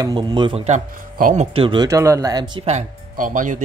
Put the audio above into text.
Em 10%, khoảng 1,5 triệu trở lên là em ship hàng. Còn bao nhiêu tiền?